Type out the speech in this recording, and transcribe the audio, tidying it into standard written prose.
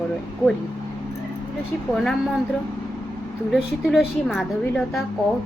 করি। তুলসী প্রণাম মন্ত্র। তুলসী তুলসী মাধবীলতা কও।